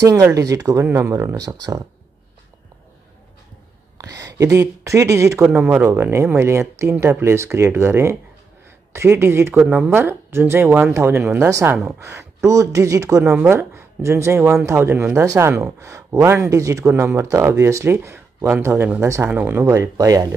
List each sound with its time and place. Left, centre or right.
0.0 s speech: right
4.0 s speech: right
5.5 s speech: right
9.5 s speech: centre
9.8 s speech: right
13.4 s speech: right
16.4 s speech: right
16.9 s speech: right
18.7 s speech: right
19.6 s speech: right